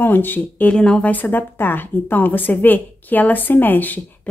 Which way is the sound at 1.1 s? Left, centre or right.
Left.